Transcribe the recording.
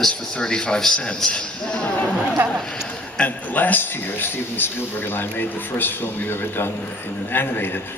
For 35 cents. And last year, Steven Spielberg and I made the first film we've ever done in an animated